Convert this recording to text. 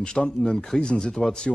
Entstandenen Krisensituation.